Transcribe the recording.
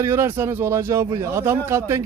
Yorarsanız olacağı bu ya. Adamı kalpten.